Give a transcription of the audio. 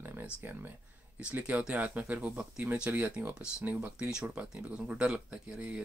में, इस ज्ञान में। इसलिए क्या होता है, आत्मा फिर वो भक्ति में चली जाती है वापस, नहीं वो भक्ति नहीं छोड़ पाती है, because उनको डर लगता है कि अरे ये।